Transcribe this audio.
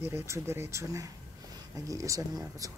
Diretso-diretso na. Nag-iisa naman ako sa